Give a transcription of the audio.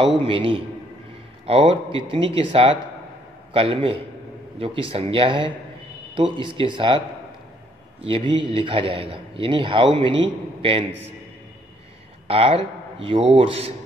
How many, और कितनी के साथ कलमें जो कि संज्ञा है तो इसके साथ ये भी लिखा जाएगा, यानी how many pens are yours.